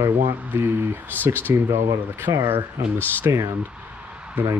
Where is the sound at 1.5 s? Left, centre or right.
Right.